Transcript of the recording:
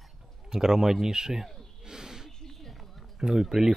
Громаднейшие. Ну и прилив.